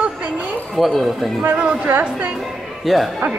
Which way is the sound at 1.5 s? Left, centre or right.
Right.